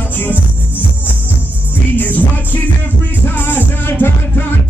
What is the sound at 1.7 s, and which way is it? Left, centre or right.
Music, left.